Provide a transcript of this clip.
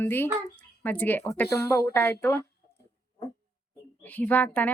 ಬೂಂದಿ, ಮಜ್ಜಿಗೆ. ಹೊಟ್ಟೆ ತುಂಬ ಊಟ ಆಯಿತು. ಇವಾಗ ತಾನೇ.